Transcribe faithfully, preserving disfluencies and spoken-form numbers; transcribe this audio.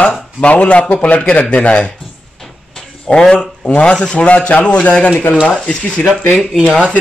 Bowl आपको पलट के रख देना है और वहाँ से सोडा चालू हो जाएगा निकलना। इसकी सिरप टैंक यहाँ से।